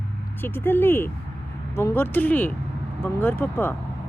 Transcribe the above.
చిట్టి తల్లి, బంగారు తల్లి, బంగారు పాప.